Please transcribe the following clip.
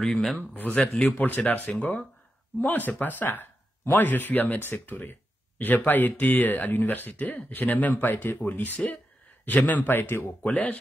Lui-même, vous êtes Léopold Sédar Senghor. Moi, c'est pas ça. Moi, je suis Ahmed Sékou Touré. J'ai pas été à l'université, je n'ai même pas été au lycée, j'ai même pas été au collège.